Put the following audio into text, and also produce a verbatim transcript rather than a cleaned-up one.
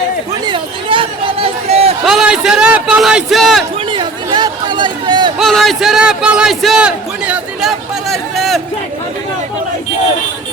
খুনি হাসিনা পালাইছে। পালাইছে রে পালাইছে। খুনি হাসিনা পালাইছে। পালাইছে রে পালাইছে। খুনি হাসিনা পালাইছে।